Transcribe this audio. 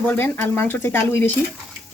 বলবেন, আর মাংসর চাইতে আলুই বেশি।